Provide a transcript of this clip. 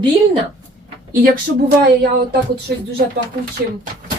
Мобільна. І якщо буває, я отак от щось дуже пахучим.